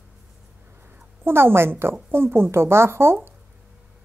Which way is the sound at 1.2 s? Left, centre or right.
Right.